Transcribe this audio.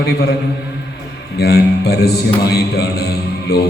പറഞ്ഞു, ഞാൻ പരസ്യമായിട്ടാണ്.